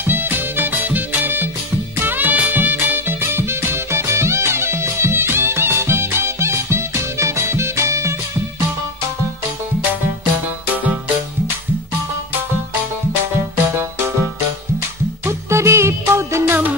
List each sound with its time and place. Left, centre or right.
0.0 s music: right
15.2 s music: right